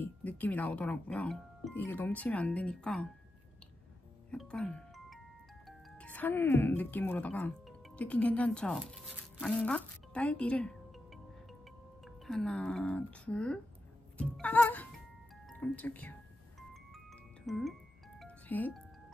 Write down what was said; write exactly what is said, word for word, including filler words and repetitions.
느낌이 나오더라고요. 이게 넘치면 안 되니까 약간 산 느낌으로다가. 느낌 괜찮죠? 아닌가? 딸기를 하나, 둘, 아! 깜짝이야. 둘, 셋.